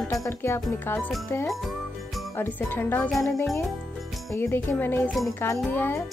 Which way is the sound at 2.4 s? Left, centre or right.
Left.